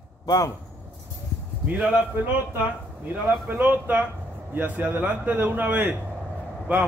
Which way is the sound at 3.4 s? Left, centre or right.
Right.